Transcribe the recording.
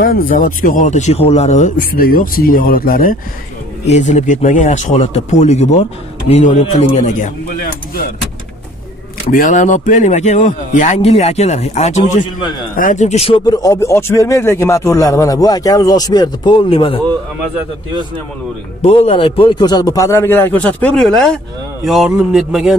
Заводской holatda, чехол lari ustida yo'q, сиденье holatlari ezilib ketmagan, yaxshi holatda, полик i bor, linoleum qilingan ekan. Bu yoqlarni olib beraylik aka, u yangilik akalar. Ancha muncha shopir ochib bermaydi, lekin motorlarni mana bu akamiz ochib berdi, полный mana. U amortizator tevasini ham olavering. Bo'ldi, ana pol ko'rsatib, bu подрамник larni ko'rsatib ber bir yo'l, ha? Yorilib netmagan.